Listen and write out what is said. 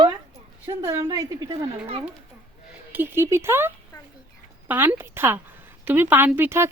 সুন্দর, আমরা এতে পিঠা বানাবো বাবু। কি কি পিঠা? পান পিঠা। তুমি পান পিঠা।